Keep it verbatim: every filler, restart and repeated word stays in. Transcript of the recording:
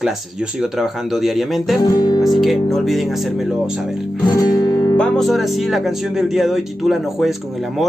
Clases. Yo sigo trabajando diariamente, así que no olviden hacérmelo saber. Vamos ahora sí, la canción del día de hoy titula No juegues con el amor.